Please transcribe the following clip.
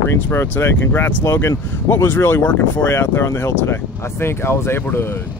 Greensboro today. Congrats, Logan. What was really working for you out there on the hill today? I think I was able to